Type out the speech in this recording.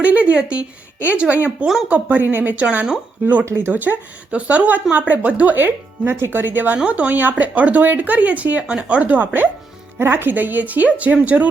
લીધી હતી એ જ અહીંયા પોણો કપ ભરીને મેં ચણાનો લોટ લીધો છે. તો શરૂઆતમાં આપણે બધો એડ નથી કરી દેવાનો, તો અહીંયા આપણે અડધો એડ કરીએ છીએ અને અડધો આપણે રાખી દઈએ છીએ. જેમ જરૂર.